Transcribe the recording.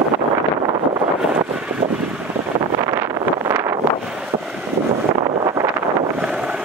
(no speech)